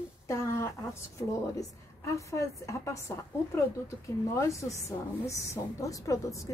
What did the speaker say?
Pintar as flores, a passar o produto que nós usamos, são dois produtos que